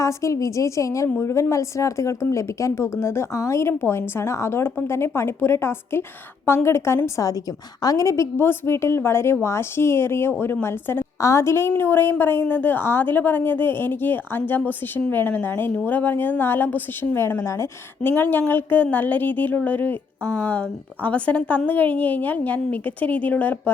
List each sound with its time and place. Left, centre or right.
0.0 s a woman's voice: left
11.2 s a woman's voice: left
17.2 s speech: left
18.0 s a woman's voice: left